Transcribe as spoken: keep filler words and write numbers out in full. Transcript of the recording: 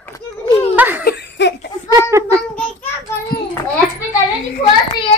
बन गई क्या करें?